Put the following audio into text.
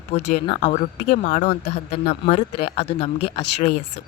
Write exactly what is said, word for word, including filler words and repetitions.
ಪೂಜೆಯನ್ನು ಅವರೊಟ್ಟಿಗೆ ಮಾಡುವಂತಹದ್ದನ್ನು ಮರೆತರೆ ಅದು ನಮಗೆ ಅಶ್ರೇಯಸ್ಸು.